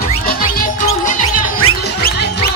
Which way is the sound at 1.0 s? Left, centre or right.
Centre.